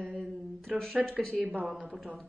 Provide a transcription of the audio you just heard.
Troszeczkę się jej bałam na początku.